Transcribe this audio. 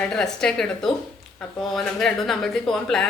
റെസ്റ്റൊക്കെ എടുത്തു. അപ്പോൾ നമുക്ക് രണ്ടു മൂന്ന് അമ്പലത്തിൽ പോകാൻ പ്ലാൻ.